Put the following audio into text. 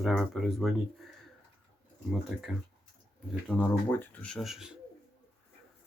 Время перезвоніть. Бо таке. Де то на роботі, то ще щось.